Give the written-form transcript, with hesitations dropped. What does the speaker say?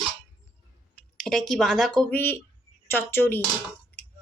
এটা কি বাঁধাকপি চচ্চড়ি।